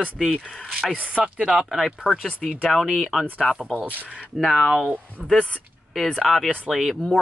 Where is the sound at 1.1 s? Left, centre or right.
Centre.